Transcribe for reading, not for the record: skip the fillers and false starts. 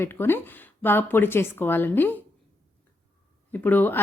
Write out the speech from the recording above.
పెట్టుకొని బాగా పొడి చేసుకోవాలండి. ఇప్పుడు.